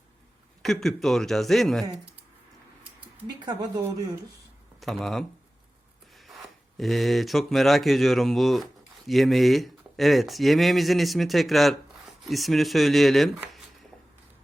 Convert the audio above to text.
Küp küp doğrayacağız, değil mi? Evet. Bir kaba doğruyoruz. Tamam. Çok merak ediyorum bu yemeği. Evet, yemeğimizin ismi, tekrar ismini söyleyelim.